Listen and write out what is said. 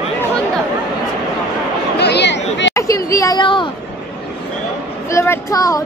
Conduct. Not yet. Checking VAR for the red card.